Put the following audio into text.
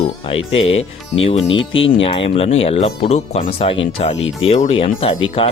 అయితే నీవు నీతి న్యాయములను ఎల్లప్పుడూ కొనసాగించాలి. దేవుడు ఎంత అధికారం.